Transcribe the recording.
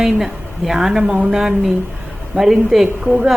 ధ్యాన మౌనాన్ని మరింత ఎక్కువగా.